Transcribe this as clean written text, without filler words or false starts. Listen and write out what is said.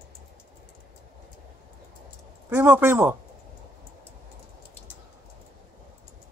Pehea mua, pehea mua.